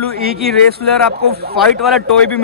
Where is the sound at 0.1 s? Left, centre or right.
Right.